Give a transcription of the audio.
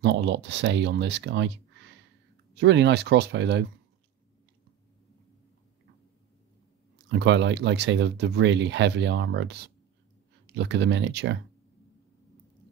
Not a lot to say on this guy. It's a really nice crossbow though. I quite like say, the really heavily armoured look of the miniature.